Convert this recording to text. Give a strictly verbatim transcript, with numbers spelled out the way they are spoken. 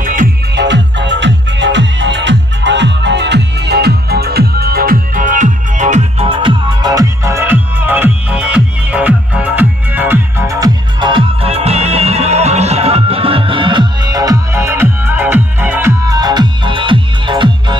(no speech)